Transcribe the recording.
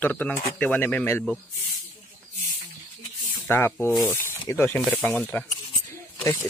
To ng 51 mm elbow. Tapos ito siyempre pangontra. Test.